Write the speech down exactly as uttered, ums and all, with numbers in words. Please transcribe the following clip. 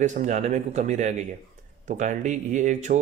समझाने में कोई कमी रह गई है तो काइंडली ये एक।